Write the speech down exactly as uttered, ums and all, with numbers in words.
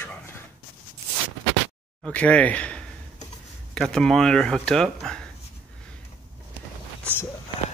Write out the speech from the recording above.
Okay, got the monitor hooked up. It's